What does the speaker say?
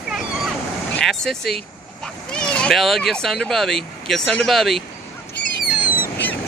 Ask Sissy. Bella, give some to Bubby. Give some to Bubby.